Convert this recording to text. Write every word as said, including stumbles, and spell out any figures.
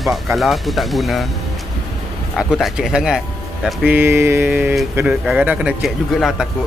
Sebab kalau aku tak guna, aku tak check sangat. Tapi kena, kadang-kadang kena check jugalah, takut.